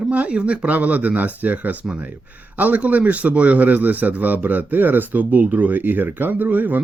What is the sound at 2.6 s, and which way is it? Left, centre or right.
A man's voice, right.